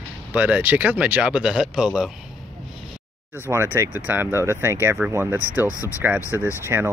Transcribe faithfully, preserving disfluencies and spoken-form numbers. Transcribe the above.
But uh, check out my Jabba the Hutt polo. Just want to take the time, though, to thank everyone that still subscribes to this channel.